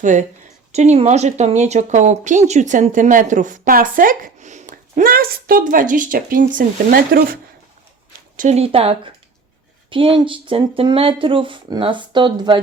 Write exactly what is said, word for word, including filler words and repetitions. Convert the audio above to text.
Czyli może to mieć około pięć centymetrów pasek na sto dwadzieścia pięć centymetrów, czyli tak pięć centymetrów na sto dwadzieścia.